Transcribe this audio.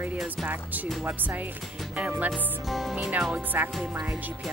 Radios back to the website, and it lets me know exactly my GPS.